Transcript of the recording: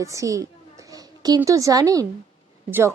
কিন্তু জানেন, যখন